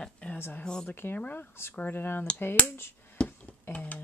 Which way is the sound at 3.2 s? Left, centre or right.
Left.